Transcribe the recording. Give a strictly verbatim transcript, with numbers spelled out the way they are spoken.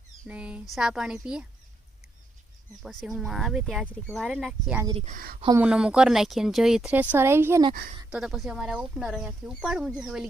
ને સા પાણી પીએ. પછી હું આવે ત્યાં જરીક વારે નાખીએ, આ જરીક હમું નમું કરી નાખીએ. ને જો એ થ્રેસર આવી છે ને તો તો પછી અમારા ઓપનર અહીંયાથી ઉપાડવું જોઈએ. ઓલી.